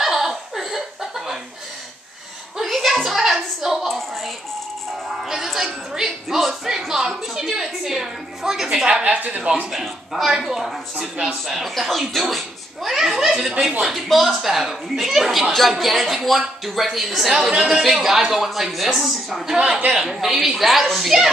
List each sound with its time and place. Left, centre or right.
0.0 s a sound: centre
2.5 s a sound: centre
5.3 s music: centre
6.4 s a sound: centre
8.8 s a woman's voice: right
9.5 s speech: centre
11.4 s a child's voice: centre
17.5 s a child's voice: centre
19.4 s a child's voice: centre